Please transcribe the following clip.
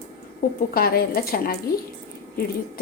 ಉಪ್ಪು ಖಾರ ಎಲ್ಲ ಚೆನ್ನಾಗಿ ಹಿಡಿಯುತ್ತೆ.